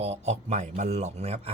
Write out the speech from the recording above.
ออกใหม่มาลองนะครับ